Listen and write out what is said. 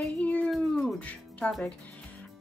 Huge topic.